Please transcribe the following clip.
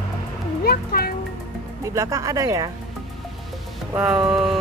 Di belakang. Di belakang ada ya? Wow.